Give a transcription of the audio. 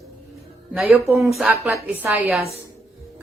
Na yo pong sa aklat Isaias,